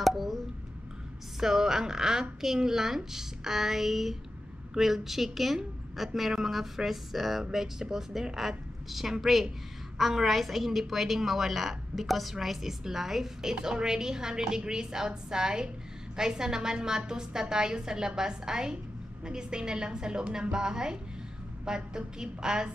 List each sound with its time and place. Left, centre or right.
0.0 s a child's voice: centre
1.4 s a woman's voice: centre